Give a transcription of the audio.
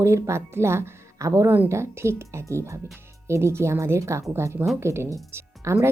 পাতলা আবরণটা ঠিক একইভাবে। এদিকে আমাদের কাকু কাকিমাও কেটে নিচ্ছে। আমরা।